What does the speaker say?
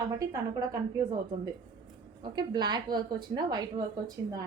కాబట్టి తను కూడా కన్ఫ్యూజ్ అవుతుంది. Okay, black work వచ్చిందా, వైట్ వర్క్ వచ్చిందా.